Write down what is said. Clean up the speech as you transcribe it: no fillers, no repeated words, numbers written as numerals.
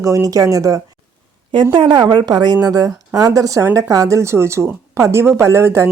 ഗൗനിക്കാഞ്ഞത്. എന്താണ് അവൾ പറയുന്നത്? ആദർശ് അവന്റെ കാതിൽ ചോദിച്ചു. പതിവ് പല്ലവി തന്നെ.